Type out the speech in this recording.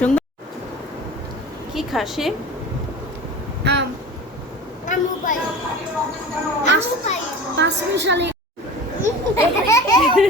কি খাসি? আম। পাঁচ মিশালি।